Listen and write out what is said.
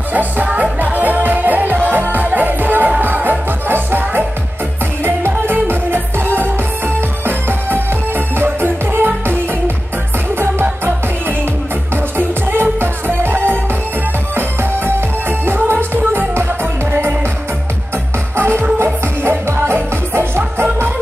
Și așa, la la la la la, tot așa, ține-mă de mână strâns. Eu când te ating, simt că mă aprind, nu știu ce-mi faci mereu. Nu mai știu de capul meu. Hai nu mă ține, bate, se joacă.